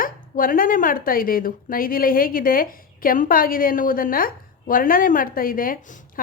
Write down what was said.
ವರ್ಣನೆ ಮಾಡ್ತಾ ಇದೆ. ಇದು ನೈದಿಲೆ ಹೇಗಿದೆ, ಕೆಂಪಾಗಿದೆ ಎನ್ನುವುದನ್ನು ವರ್ಣನೆ ಮಾಡ್ತಾ ಇದೆ.